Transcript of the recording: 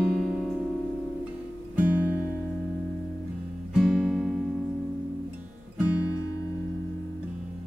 (no speech)